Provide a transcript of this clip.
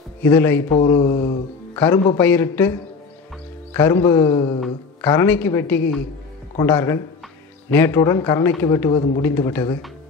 இதில் இப்போ ஒரு கரும்பு பயிரிட்டு கரும்பு கரணைக்கு வெட்டி கொண்டார்கள். நேற்றுடன் கரணைக்கு வெட்டுவது முடிந்துவிட்டது.